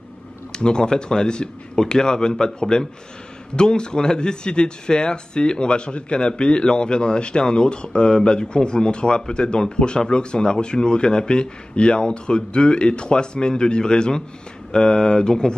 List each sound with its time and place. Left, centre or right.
0.5 s speech: left